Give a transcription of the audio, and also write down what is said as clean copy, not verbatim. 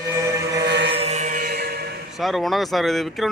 Sir வணக்கம் sir, இது விக்ரம்.